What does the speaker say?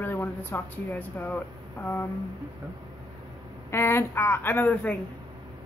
Really wanted to talk to you guys about. And another thing.